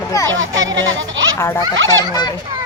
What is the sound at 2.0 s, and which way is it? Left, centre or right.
Speech, left.